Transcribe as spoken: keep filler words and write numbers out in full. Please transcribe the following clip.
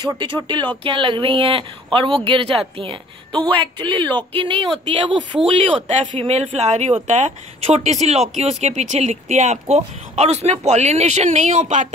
छोटी छोटी लौकियाँ लग रही हैं और वो गिर जाती हैं, तो वो एक्चुअली लौकी नहीं होती है, वो फूल ही होता है, फीमेल फ्लावर ही होता है। छोटी सी लौकी उसके पीछे दिखती है आपको और उसमें पॉलिनेशन नहीं हो पाता।